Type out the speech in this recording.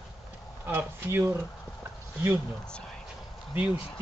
A pure union. Do you